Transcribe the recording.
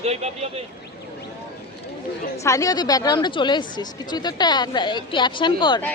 সায়ন্তিকা, তুই ব্যাকগ্রাউন্ডে চলে এসেছিস, কিছু তো একটা একটু অ্যাকশন কর।